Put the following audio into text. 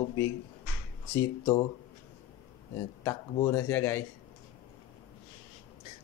Tubig, sito. Takbo na siya, guys.